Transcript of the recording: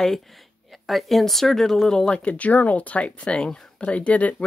I inserted a little like a journal type thing, but I did it